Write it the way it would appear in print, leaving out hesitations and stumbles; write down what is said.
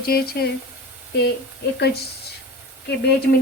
જે છે તે એક જ કે બે જ મિનિટ.